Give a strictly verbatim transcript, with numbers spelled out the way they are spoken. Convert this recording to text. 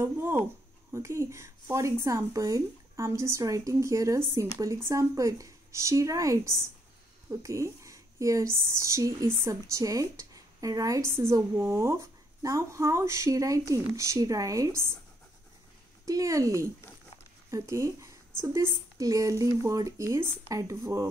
Verb. Okay, for example, I'm just writing here a simple example. She writes. Okay, here she is subject and writes is a verb. Now how she writing? She writes clearly. Okay, so this clearly word is adverb.